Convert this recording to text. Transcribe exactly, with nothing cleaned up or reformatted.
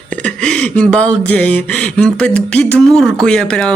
Він балдіє, він під, підмуркує прямо.